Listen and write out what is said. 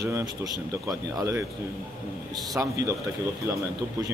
Tworzywem sztucznym, dokładnie, ale sam widok takiego filamentu później.